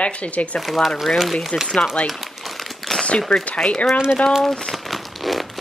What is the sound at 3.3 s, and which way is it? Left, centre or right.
Speech, centre.